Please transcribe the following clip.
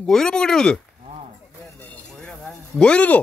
गोयरो पकड़ रहे हो तो? गोयरो तो?